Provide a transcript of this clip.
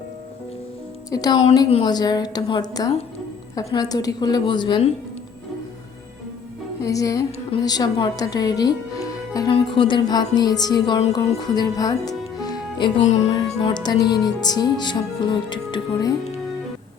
এটা অনেক মজার একটা ভর্তা, আপনারা তৈরি করলে বুঝবেন। এই যে আমাদের সব ভর্তাটা রেডি। এখন আমি খুদের ভাত নিয়েছি, গরম গরম খুদের ভাত এবং আমার ভর্তা নিয়ে নিচ্ছি সবগুলো একটু একটু করে।